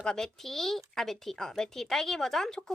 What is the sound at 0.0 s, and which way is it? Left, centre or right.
Speech, centre.